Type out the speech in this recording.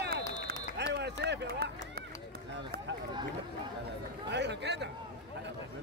أيوه يا سيف يا واحد. لا بس حق ربنا. لا لا لا. أيوه كده. حق ربنا.